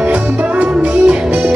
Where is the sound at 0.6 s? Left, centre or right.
Right.